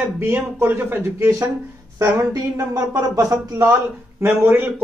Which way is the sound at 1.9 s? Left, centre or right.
Right.